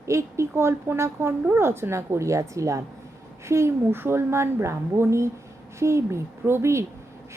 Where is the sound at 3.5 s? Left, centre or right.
Right.